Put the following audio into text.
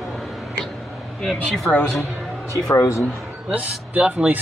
Yeah, she frozen. She frozen. This definitely